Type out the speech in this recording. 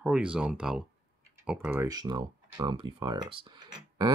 Horizontal operational amplifiers.